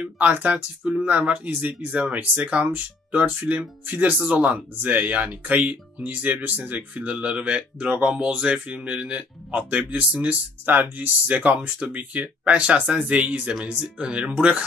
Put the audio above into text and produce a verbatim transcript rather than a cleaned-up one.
Alternatif bölümler var. İzleyip izlememek size kalmış. dört film. Fillersiz olan Z yani Kai. Bunu izleyebilirsiniz. Direkt fillerları ve Dragon Ball Z filmlerini atlayabilirsiniz. Tercih size kalmış tabii ki. Ben şahsen Z'yi izlemenizi öneririm. Buraya